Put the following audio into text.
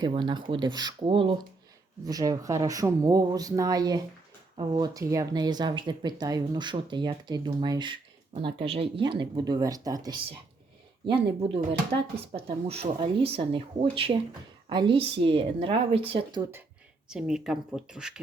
Вона ходить в школу, вже хорошо мову знає. От, я в неї завжди питаю: "Ну що ти, як ти думаєш?" Вона каже: "Я не буду вертатися. Я не буду вертатись, тому що Аліса не хоче. Алісі нравится тут". Це мій компот трошки.